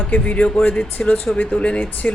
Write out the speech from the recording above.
আমাকে ভিডিও করে দিচ্ছিল, ছবি তুলে নিচ্ছিল।